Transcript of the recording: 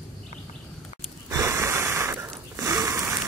(no speech)